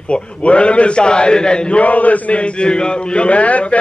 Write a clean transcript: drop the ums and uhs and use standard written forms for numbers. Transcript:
We're the Misguided, and you're listening to WFAN.